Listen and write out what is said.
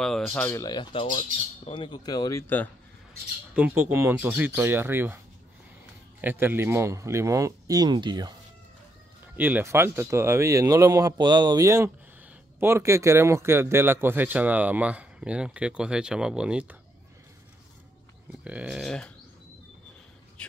De sábila, ya está otra. Lo único que ahorita está un poco montosito ahí arriba. Este es limón, limón indio. Y le falta todavía. No lo hemos apodado bien porque queremos que dé la cosecha nada más. Miren qué cosecha más bonita. Ve.